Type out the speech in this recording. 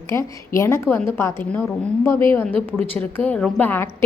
எனக்கு வந்து பார்த்திங்கன்னா ரொம்பவே வந்து பிடிச்சிருக்கு. ரொம்ப.